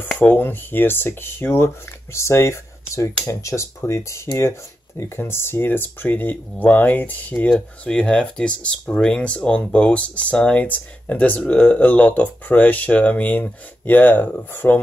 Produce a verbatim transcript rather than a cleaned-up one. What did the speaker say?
Phone here secure or safe, so you can just put it here. You can see it's pretty wide here. So you have these springs on both sides, and there's a lot of pressure. I mean, yeah, from